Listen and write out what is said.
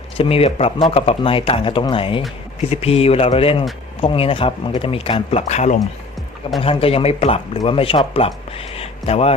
จะมีแบบปรับนอกกับปรับในต่างกันตรงไหน PCP เวลาเราเล่นพวกนี้นะครับ มันก็จะมีการปรับค่าลม บางท่านก็ยังไม่ปรับหรือว่าไม่ชอบปรับ แต่ว่า